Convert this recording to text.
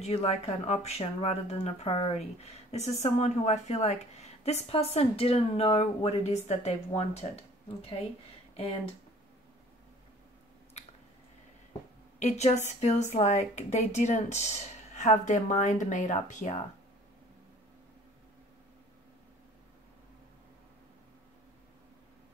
You like an option rather than a priority. This is someone who I feel like this person didn't know what it is that they've wanted, okay? And it just feels like they didn't have their mind made up here.